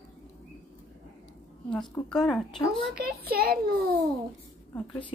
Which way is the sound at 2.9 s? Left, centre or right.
Right.